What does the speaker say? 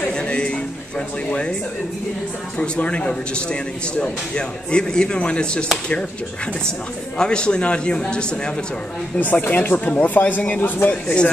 In a friendly way, improves learning over just standing still. Yeah, even when it's just a character. It's not obviously not human, just an avatar. It's like anthropomorphizing it is what